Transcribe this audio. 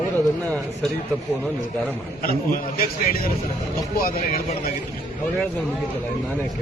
ಅವರು ಅದನ್ನ ಸರಿ ತಪ್ಪು ಅನ್ನೋ ನಿರ್ಧಾರ ಮಾಡಿ. ಅಧ್ಯಕ್ಷರು ಹೇಳಿದ್ದಾರೆ ಸರ್, ತಪ್ಪು ಆದರೆ ಹೇಳ್ಬಾರ್ದಾಗಿತ್ತು. ಅವ್ರು ಹೇಳಿದ್ರೆ ಮುಗೀತಲ್ಲ, ಇನ್ನು ನಾನೇ.